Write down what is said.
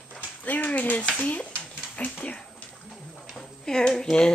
There it is. See it? Right there. There it is.